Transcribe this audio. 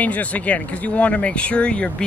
Change this again because you want to make sure your